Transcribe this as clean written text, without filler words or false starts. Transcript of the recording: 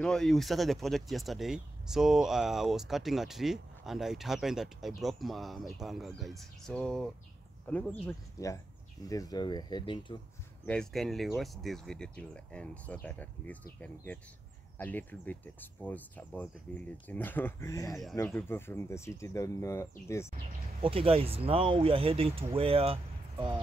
You know, we started the project yesterday, so I was cutting a tree and it happened that I broke my panga, guys. So can we go this way? Yeah, this is where we're heading to. Guys, kindly watch this video till the end so that at least you can get a little bit exposed about the village, you know. No people from the city don't know this. Okay guys, now we are heading to where